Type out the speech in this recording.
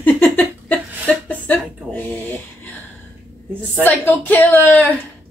Psycho. He's a psycho killer.